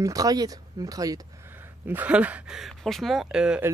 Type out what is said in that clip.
Mitraillette, mitraillette. Donc voilà, franchement, elle